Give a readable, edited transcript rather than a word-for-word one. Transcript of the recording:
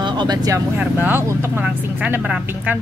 Obat jamu herbal untuk melangsingkan dan merampingkan.